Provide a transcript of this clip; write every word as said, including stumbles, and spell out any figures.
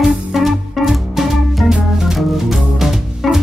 (no speech)